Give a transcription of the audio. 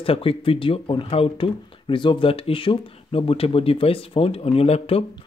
A quick video on how to resolve that issue, no bootable device found on your laptop.